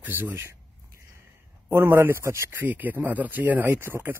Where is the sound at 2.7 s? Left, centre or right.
Right.